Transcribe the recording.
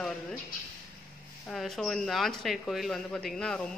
வருது. ஸோ இந்த ஆஞ்சநேயர் கோயில் வந்து பார்த்திங்கன்னா ரொம்ப